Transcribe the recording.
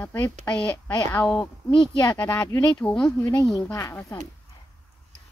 ไปเอามีเกียกระดาษอยู่ในถุง อยู่ในหิ้งพระว่าซั่น